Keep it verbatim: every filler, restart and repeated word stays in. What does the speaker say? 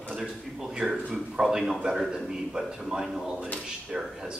Uh, there's people here who probably know better than me, but to my knowledge, there has